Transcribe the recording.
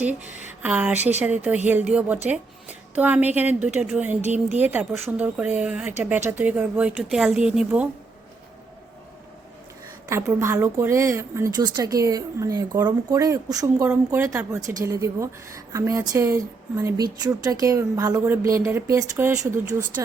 আর সেই সাথে তো হেলদিও বটে। তো আমি এখানে দুটো ডিম দিয়ে তারপর সুন্দর করে একটা ব্যাটার তৈরি করবো। একটু তেল দিয়ে নিব, তারপর ভালো করে মানে জুসটাকে মানে গরম করে, কুসুম গরম করে তারপর হচ্ছে ঢেলে দিব। আমি হচ্ছে মানে বিটরুটটাকে ভালো করে ব্লেন্ডারে পেস্ট করে শুধু জুসটা।